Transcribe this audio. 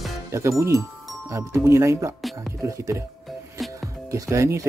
Dia akan bunyi. Betul bunyi lain pula. Macam itulah cerita dia. Okey, sekarang ni saya